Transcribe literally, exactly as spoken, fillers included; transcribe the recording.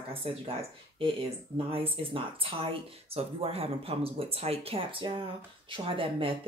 Like I said, you guys, it is nice. It's not tight. So if you are having problems with tight caps, y'all, try that method.